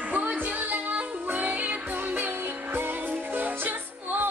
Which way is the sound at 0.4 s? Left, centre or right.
Right.